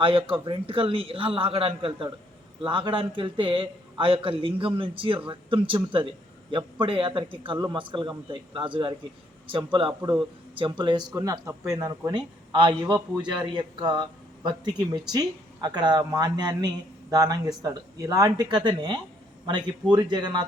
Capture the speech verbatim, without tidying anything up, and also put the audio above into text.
ఆ యొక్క వెంట్రుకల్ని ఇలా లాగడానికి వెళ్తాడు. లాగడానికి వెళ్తే ఆ యొక్క లింగం నుంచి రక్తం చిమ్ముతుంది. ఎప్పుడే అతనికి కళ్ళు మసకలు కమ్ముతాయి రాజుగారికి. చెంపలు అప్పుడు చెంపలు వేసుకొని అది తప్పైంది అనుకొని ఆ యువ పూజారి యొక్క భక్తికి మెచ్చి అక్కడ మాన్యాన్ని దానంగా ఇస్తాడు. ఇలాంటి కథనే మనకి పూరి జగన్నాథ్.